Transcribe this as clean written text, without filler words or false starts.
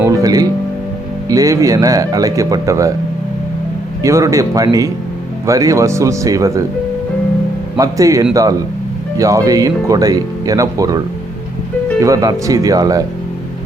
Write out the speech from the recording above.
நூல்களில் லேவி என அழைக்கப்பட்டவர். இவருடைய பணி வரி வசூல் செய்வது. மத்தேயு என்றால் யாவேயின் கொடை என பொருள். இவர் நற்செய்தியாளர்.